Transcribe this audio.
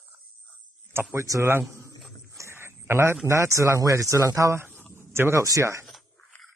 18芝人，啊那芝人花还是芝人头啊？这要较有写。